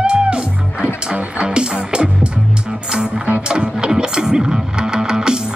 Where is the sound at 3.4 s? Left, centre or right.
Right.